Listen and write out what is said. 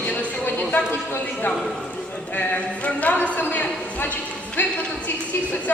На сьогодні так ніхто не дав. Зверталися ми, значить, з виплату цих всіх соціальних.